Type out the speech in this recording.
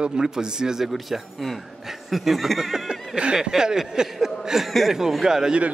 Muri position imeze gutya, nibwo yari mu bwana nyine.